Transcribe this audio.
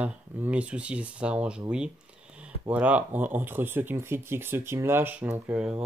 Mes soucis, ça s'arrange, oui. Voilà, entre ceux qui me critiquent, ceux qui me lâchent, donc.